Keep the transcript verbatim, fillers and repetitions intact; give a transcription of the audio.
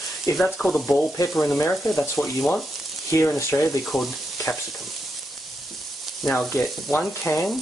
If that's called a ball pepper in America, that's what you want. Here in Australia, they're called capsicum. Now get one can.